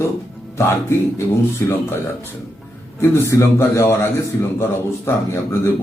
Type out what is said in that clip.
Turkey এবং শ্রীলঙ্কা যাচ্ছেন। কিন্তু শ্রীলঙ্কা যাওয়ার আগে শ্রীলঙ্কার অবস্থা আমি আপনাদের